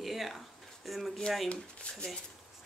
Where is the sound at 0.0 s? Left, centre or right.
Centre.